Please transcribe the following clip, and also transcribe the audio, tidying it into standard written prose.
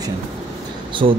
So.